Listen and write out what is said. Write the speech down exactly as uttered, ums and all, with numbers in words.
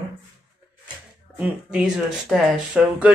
And these are the stairs. So we'll go.